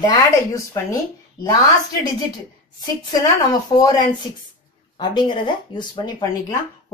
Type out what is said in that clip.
டேடை use பண்ணி last digit 6னா நம்ம 4 and 6 அப்படிங்கிறத யூஸ் பண்ணி பண்ணிக்கலாம்.